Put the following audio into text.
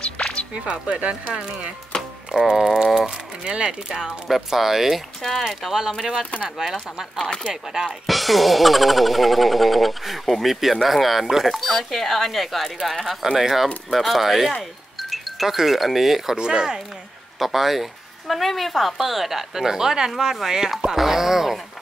มีฝาเปิดด้านข้างนี่ไง อ๋อ อันนี้แหละที่จะเอา แบบใส ใช่ แต่ว่าเราไม่ได้วาดขนาดไว้เราสามารถเอาอันที่ใหญ่กว่าได้ โอ้โหผมมีเปลี่ยนหน้างานด้วย โอเค เอาอันใหญ่กว่าดีกว่านะคะ อันไหนครับ แบบใส เอาไซส์ใหญ่ ก็คืออันนี้ขอดูหน่อย ใช่ไง ต่อไป มันไม่มีฝาเปิดอ่ะ แต่หนูก็ดันวาดไว้อ่ะ ฝาเปิดข้างบนอะ